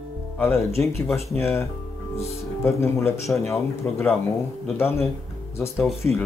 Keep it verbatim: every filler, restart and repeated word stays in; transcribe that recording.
Ale dzięki właśnie pewnym ulepszeniom programu dodany został filtr.